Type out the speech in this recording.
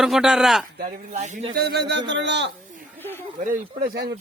అనుకుంటారా? ఇప్పుడే.